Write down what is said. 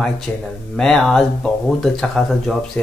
My channel. मैं आज बहुत अच्छा खासा जॉब से।